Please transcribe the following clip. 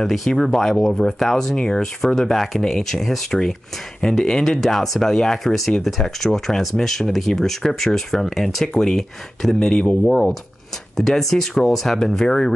Of the Hebrew Bible over 1,000 years further back into ancient history, and ended doubts about the accuracy of the textual transmission of the Hebrew Scriptures from antiquity to the medieval world. The Dead Sea Scrolls have been very